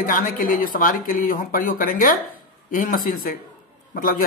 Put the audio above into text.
जाने के लिए जो सवारी के लिए जो हम प्रयोग करेंगे यही मशीन से, मतलब जो।